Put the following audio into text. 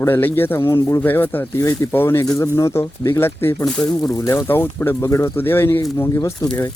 આપણે લઈ ગયા હતા, મોહન બુળભાઈ આવ્યા હતા. ટીવાયથી પવન એ ગજબ નહોતો, બીક લાગતી, પણ તો શું કરવું, લેવા તો આવવું જ પડે, બગડવા તો દેવાય નહીં, મોંઘી વસ્તુ કહેવાય.